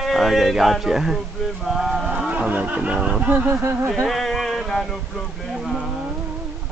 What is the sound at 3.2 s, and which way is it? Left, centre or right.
Speech, right.